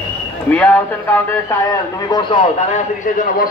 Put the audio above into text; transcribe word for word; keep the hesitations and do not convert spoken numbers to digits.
মিয়া হোসেন কাউন্টারের সাহেল, তুমি বসো, দাঁড়ায় আছে কিসের জন্য? বসো।